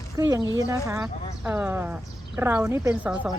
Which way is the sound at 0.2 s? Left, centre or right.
Centre.